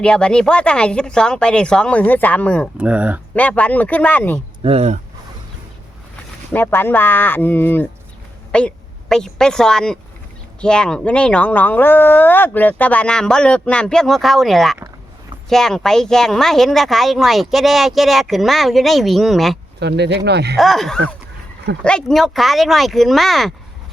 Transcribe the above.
เดียวบัดนี้พ่อจะให้12ไปได้2 มื้อหรือ3 มื้อ เออ แม่ฝันมื้อขึ้นบ้านนี่ เออ แม่ฝันว่าไปสอนแข้งอยู่ในหนองหนองเลิกเลิกแต่ว่าน้ำบ่เลิกน้ำเพียงหัวเข่านี่ล่ะแข้งไปแข้งมาเห็นตะขาอีกหน่อยแกแดแกแดขึ้นมาอยู่ในหวิงแหม สอนได้เล็กน้อย เออแล้วยกขาเล็กน้อยขึ้นมา